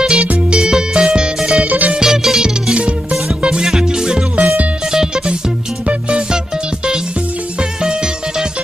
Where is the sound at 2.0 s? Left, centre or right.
Centre.